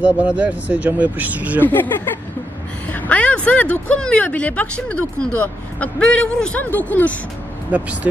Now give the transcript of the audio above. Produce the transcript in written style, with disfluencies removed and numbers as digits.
Daha bana derse seni cama yapıştıracağım. Ayağım sana dokunmuyor bile. Bak şimdi dokundu. Bak böyle vurursam dokunur. La pisliğe.